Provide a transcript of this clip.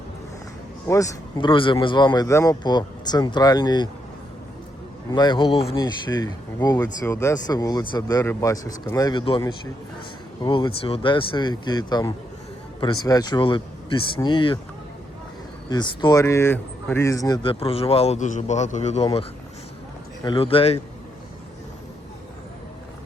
Ось, друзі, ми з вами йдемо по центральній, найголовнішій вулиці Одеси, вулиця Дерибасівська, найвідомішій вулиці Одеси, якій там присвячували пісні, історії різні, де проживало дуже багато відомих людей.